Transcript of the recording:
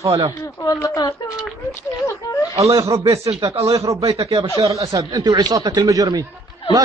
خالة؟ والله. الله يخرب بيت سنتك، الله يخرب بيتك يا بشار الأسد، أنت وعصابتك المجرمة. ما.